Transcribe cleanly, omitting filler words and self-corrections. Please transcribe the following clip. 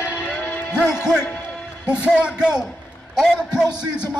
Real quick, before I go, all the proceeds of my